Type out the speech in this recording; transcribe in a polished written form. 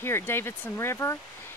Here at Davidson River.